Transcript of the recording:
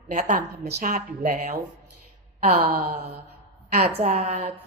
นะตามธรรมชาติอยู่แล้ว อาจจะ